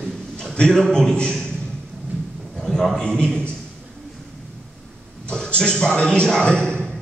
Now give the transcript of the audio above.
Ty jenom bolíš. Já dělám i jiný věci. Jsi pálení žáhy?